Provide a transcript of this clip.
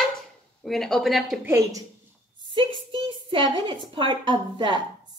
We're going to open up to page 67. It's part of the